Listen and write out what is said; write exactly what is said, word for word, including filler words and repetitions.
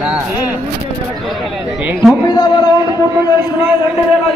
తొమ్మిదవ రౌండ్ పూర్తి చేసుకున్నాయి. రెండు వేల.